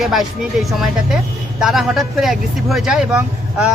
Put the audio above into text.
22 minute এই সময়টাতে তারা হঠাৎ করে অ্যাগ্রেসিভ হয়ে যায় এবং